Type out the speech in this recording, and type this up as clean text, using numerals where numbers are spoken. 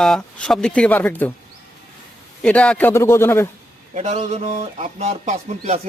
সব দিক থেকে পারফেক্ট। তো এটা কতটুকু ওজন হবে? এটার ওজন আপনার 5 মণ প্লাস।